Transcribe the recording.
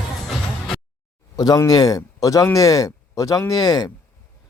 어장님, 어장님, 어장님.